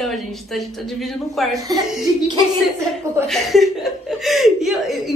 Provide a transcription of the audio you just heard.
Gente, a gente tá dividindo um quarto. De quem é essa cueca? E